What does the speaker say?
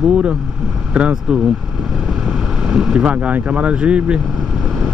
Trânsito devagar em Camaragibe.